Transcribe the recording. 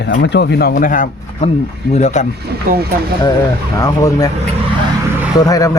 เอามาโชว์พี่น้องกันนะครับ มันมือเดียวกัน ตรงกันครับ เออ เอาเบิ่งเนี่ย ตัวไทยดำ